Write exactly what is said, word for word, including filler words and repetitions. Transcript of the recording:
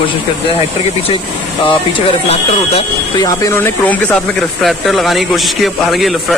कोशिश करते हैं। हेक्टर के पीछे पीछे का रिफ्लेक्टर होता है, तो यहाँ पे इन्होंने क्रोम के साथ में रिफ्लेक्टर लगाने की कोशिश की है। हालांकि।